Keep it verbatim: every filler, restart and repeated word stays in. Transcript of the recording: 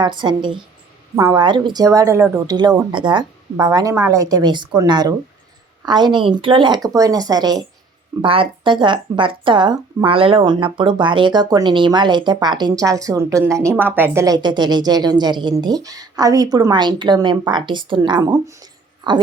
అండి. మా వారు విజయవాడలో డ్యూటీలో ఉండగా భవానీమాల అయితే వేసుకున్నారు. ఆయన ఇంట్లో లేకపోయినా సరే భర్తగా భర్త మాలలో ఉన్నప్పుడు భార్యగా కొన్ని నియమాలు అయితే పాటించాల్సి ఉంటుందని మా పెద్దలు అయితే తెలియజేయడం జరిగింది. అవి ఇప్పుడు మా ఇంట్లో మేము పాటిస్తున్నాము. అవి.